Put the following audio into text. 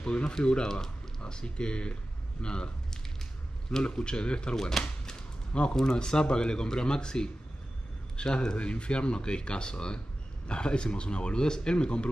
Porque no figuraba, así que nada. No lo escuché, debe estar bueno. Vamos con uno de Zappa que le compré a Maxi. Ya desde el infierno, qué discazo, ¿eh? Ahora hicimos una boludez. Él me compró.